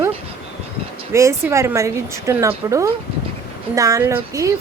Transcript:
వేసి వారి మరిగించుతున్నప్పుడు దానిలోకి.